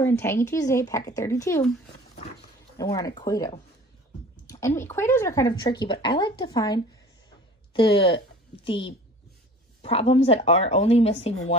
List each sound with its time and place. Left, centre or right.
0.0 s speech: centre
1.6 s speech: left
2.8 s speech: centre